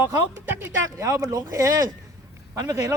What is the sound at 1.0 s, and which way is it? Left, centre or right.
Speech, right.